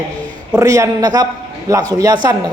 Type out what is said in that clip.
เรียนนะครับหลักสูตรระยะสั้น